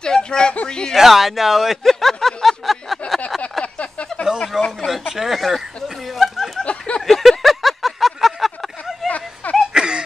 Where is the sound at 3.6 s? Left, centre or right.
Left.